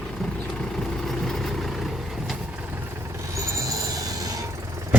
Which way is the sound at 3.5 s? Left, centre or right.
Right.